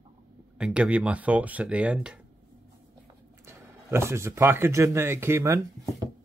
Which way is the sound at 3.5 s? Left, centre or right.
Centre.